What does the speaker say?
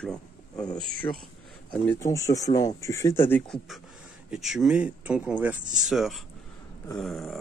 Sur, admettons, ce flanc, tu fais ta découpe et tu mets ton convertisseur.